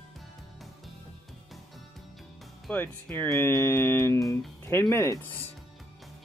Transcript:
But here in 10 minutes.